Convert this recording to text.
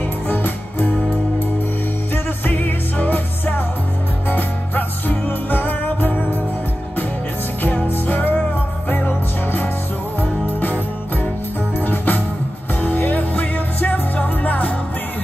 The disease of self runs through my blood. It's a cancer fatal to my soul. Every attempt on my